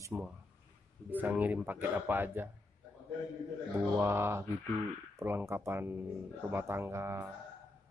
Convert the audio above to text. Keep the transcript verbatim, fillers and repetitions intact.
Semua. Bisa ngirim paket apa aja, buah gitu, perlengkapan rumah tangga.